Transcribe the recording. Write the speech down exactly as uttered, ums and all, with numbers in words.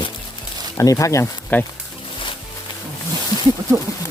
อันนี้พักยังไกล